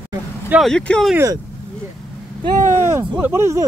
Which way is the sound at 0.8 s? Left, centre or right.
Centre.